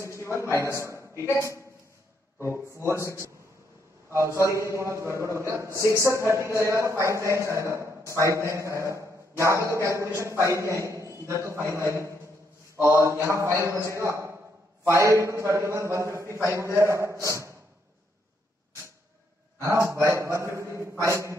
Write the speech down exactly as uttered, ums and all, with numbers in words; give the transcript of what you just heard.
Sixty one minus one, ठीक है। तो four six, sorry ये थोड़ा गड़बड़ हो गया, सिक्स से थर्टी करेगा तो फाइव टाइम्स आएगा, फाइव टाइम्स आएगा। यहाँ पे तो कैलकुलेशन फाइव ही आएगी, इधर तो फाइव आएगी और यहाँ फाइव बचेगा, five into thirty one one fifty five हो जाएगा, हाँ one fifty five.